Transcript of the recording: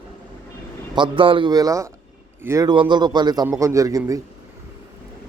14,700 రూపాయలు అయితే అమ్మకం జరిగింది.